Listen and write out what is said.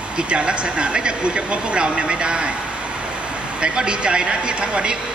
กิจจลักษณะและจะคุยเฉพาะพวกเราเนี่ยไม่ได้ แต่ก็ดีใจนะที่ทั้งวันนี้